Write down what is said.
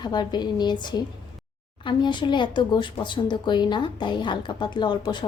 খাবার বেড়ে নিয়েছি। আমি আসলে এত গোশ পছন্দ করি না, তাই হালকা পাতলা অল্প।